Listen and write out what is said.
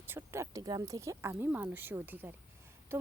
ছোট্ট একটি গ্রাম থেকে আমি মানসী অধিকারী। তো।